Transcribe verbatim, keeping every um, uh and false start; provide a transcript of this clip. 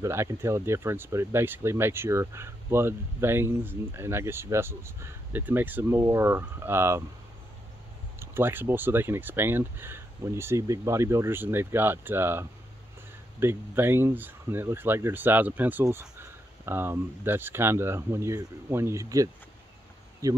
But I can tell a difference. But it basically makes your blood veins and, and I guess your vessels, it makes them more um, flexible so they can expand. When you see big bodybuilders and they've got uh, big veins and it looks like they're the size of pencils, um, that's kinda when you when you get your